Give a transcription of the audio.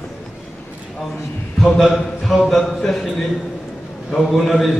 თავდატეხილი გაუგონარი.